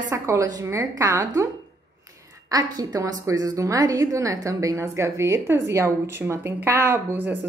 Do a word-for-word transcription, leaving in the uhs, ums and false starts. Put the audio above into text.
Sacolas de mercado. Aqui estão as coisas do marido, né, também nas gavetas, e a última tem cabos, essas